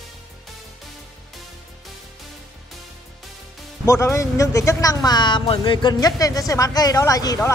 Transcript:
Một trong những cái chức năng mà mọi người cần nhất trên cái Smart Key đó là gì? Đó là